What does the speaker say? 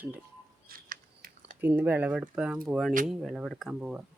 ഉണ്ട്. ഇന്ന് വിളവെടുക്കാൻ പോവാണേ, വിളവെടുക്കാൻ പോവാ.